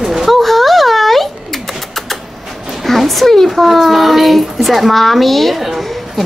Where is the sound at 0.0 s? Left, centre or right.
Centre.